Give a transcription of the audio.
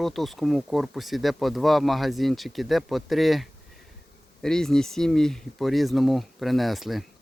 Рутовському корпусі, де по два магазинчики, де по три. Різні сім'ї і по-різному принесли.